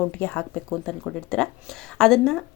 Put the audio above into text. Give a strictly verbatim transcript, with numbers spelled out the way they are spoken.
ಅಕೌಂಟ್ಗೆ ಹಾಕಬೇಕು ಅಂತ ಅಂದ್ಕೊಂಡಿರ್ತೀರ, ಅದನ್ನು.